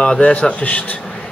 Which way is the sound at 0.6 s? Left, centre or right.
Left.